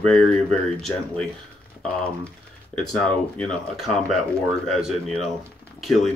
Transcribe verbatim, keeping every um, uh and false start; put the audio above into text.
Very, very gently. Um, it's not a, you know, a combat war as in, you know, killing.